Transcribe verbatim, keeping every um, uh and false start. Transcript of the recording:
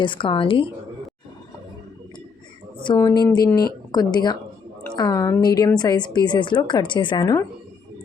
చేసుకోవాలి. సో నేను దీన్ని కొద్దిగా మీడియం సైజ్ పీసెస్లో కట్ చేశాను.